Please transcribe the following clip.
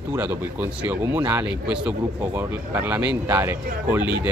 Dopo il Consiglio Comunale in questo gruppo parlamentare con leader.